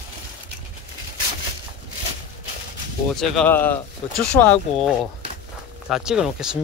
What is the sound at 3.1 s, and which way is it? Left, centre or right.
Speech, centre.